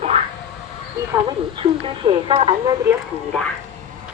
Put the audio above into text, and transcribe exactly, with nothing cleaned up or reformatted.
이상은 충주시에서 알려드렸습니다.